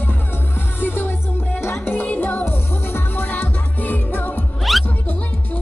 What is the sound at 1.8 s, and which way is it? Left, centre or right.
Music, left.